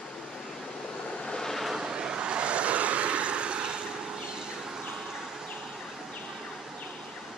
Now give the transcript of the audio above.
(no speech)